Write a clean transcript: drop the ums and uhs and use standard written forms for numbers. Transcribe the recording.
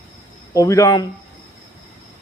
অবিরাম।